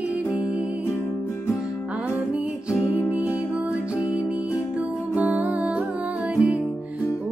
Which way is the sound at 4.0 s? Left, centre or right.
Left.